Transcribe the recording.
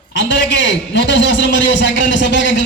అందరికీ నూతన సంవత్సరం మరియు సంక్రాంతి శుభాకాంక్షలు.